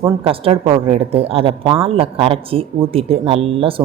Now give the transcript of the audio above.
Spoon custard powder எடுத்து அதை பாலில் கரைச்சி ஊற்றிட்டு நல்லா.